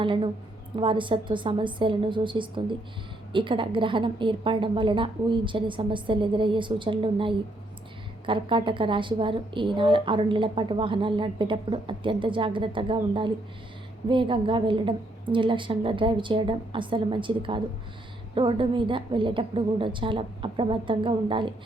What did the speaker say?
వారసత్వ సమస్యలను సూచిస్తుంది. ఇక్కడ గ్రహణం ఏర్పడడం వలన ఊహించని సమస్యలు ఎదురయ్యే సూచనలు ఉన్నాయి. కర్కాటక రాశివారు ఈ 6 నెలల పాటు వాహనాలు నడిపేటప్పుడు అత్యంత జాగ్రత్తగా ఉండాలి. వేగంగా వెళ్ళడం, నిర్లక్ష్యంగా డ్రైవ్ చేయడం అస్సలు మంచిది కాదు. రోడ్డు మీద వెళ్ళేటప్పుడు కూడా చాలా అప్రమత్తంగా ఉండాలి.